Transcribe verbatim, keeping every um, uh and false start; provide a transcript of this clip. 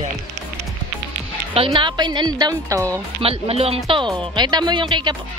Pag na-up and down to, mal maluwang to. Kita mo yung kay Kap-